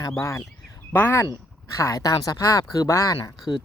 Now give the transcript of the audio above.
บ้าน บ้านขายตามสภาพคือบ้านอ่ะคือ